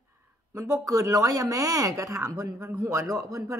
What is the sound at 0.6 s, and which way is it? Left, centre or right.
Speech, right.